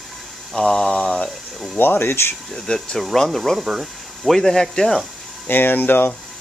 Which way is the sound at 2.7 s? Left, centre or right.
Left.